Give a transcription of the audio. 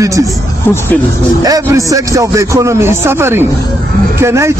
Every sector of the economy is suffering. Can I